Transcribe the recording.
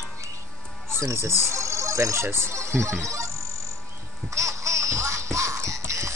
As soon as this finishes.